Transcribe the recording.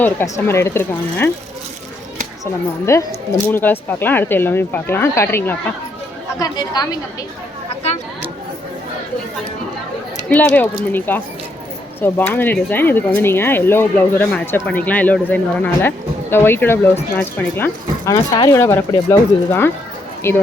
ஒரு கஸ்டமர் எடுத்திருக்காங்க. ஸோ நம்ம வந்து இந்த மூணு கலர்ஸ் பார்க்கலாம், அடுத்து எல்லாமே பார்க்கலாம். காட்டுறீங்களாப்பா? அக்கா, இந்த இது காமிங்க அப்படி அக்கா. ஃபுல்லாகவே ஓப்பன் பண்ணிக்கா. So bandhani design. இதுக்கு வந்து நீங்கள் எல்லோ ப்ளவுஸோட மேட்சப் பண்ணிக்கலாம். எல்லோ டிசைன் வரனால இல்லை ஒயிட்டோட ப்ளவுஸ் மேட்ச் பண்ணிக்கலாம். ஆனால் சாரியோட வரக்கூடிய ப்ளவுஸ் இதுதான். இது.